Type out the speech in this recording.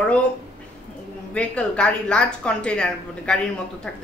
বড় ভেহিকল, গাড়ি, large container, গাড়ির মতো থাকতে।